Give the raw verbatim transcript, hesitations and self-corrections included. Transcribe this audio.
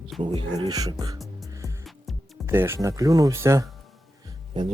Другий горішок теж наклюнувся. Я